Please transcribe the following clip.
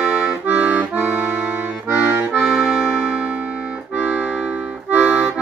(no speech)